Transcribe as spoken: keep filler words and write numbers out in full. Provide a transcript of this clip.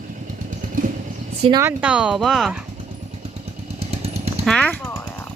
สินอนต่อบ่ ฮะ บ่แล้ว